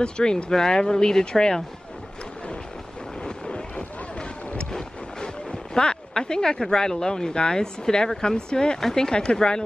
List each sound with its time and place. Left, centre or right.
0.0 s speech: left
3.3 s boat: left
6.7 s speech: left
9.1 s speech: left